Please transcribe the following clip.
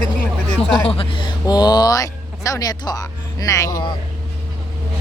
ประเทศไทย โอ้ยเศร้าเนี่ยเถาะไหน